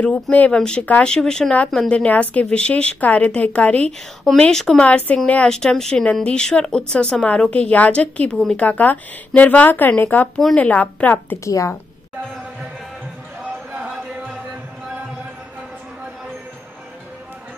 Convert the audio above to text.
रूप में एवं श्री काशी विश्वनाथ मंदिर न्यास के विशेष कार्याधिकारी उमेश कुमार सिंह ने अष्टम श्री नंदीश्वर उत्सव समारोह के याजक की भूमिका का निर्वाह करने का पूर्ण लाभ प्राप्त किया।